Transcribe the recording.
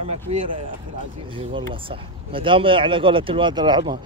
كبيرة يا أخي العزيز. اي والله صح، ما دام على قولة الوالد الله يرحمه.